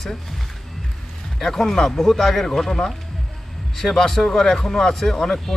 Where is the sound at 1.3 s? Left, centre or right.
Centre.